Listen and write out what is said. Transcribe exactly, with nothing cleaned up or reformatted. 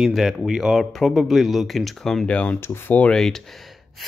That we are probably looking to come down to four eight.